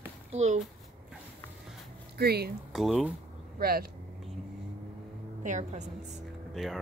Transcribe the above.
Blue. Green. Glue. Red. They are presents. They are.